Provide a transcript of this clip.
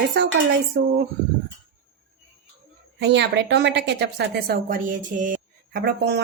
સર્વ કરી લઈશું. અહીંયા આપણે ટોમેટો કેચઅપ સાથે સર્વ કરીએ છીએ. આપણો પૌવા.